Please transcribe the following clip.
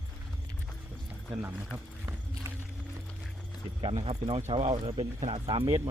สารกระหน่ำนะครับ ติดกันนะครับพี่น้องชาวเอาเป็นขนาด 3 เมตร